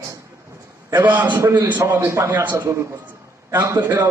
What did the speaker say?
এবার শরীর সমাধি পানি আসা শুরু করছে। এখন তো ফেরাউন।